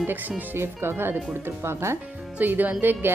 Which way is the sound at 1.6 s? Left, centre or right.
Right.